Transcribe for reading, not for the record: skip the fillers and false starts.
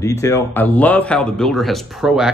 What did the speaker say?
Detail. I love how the builder has proactively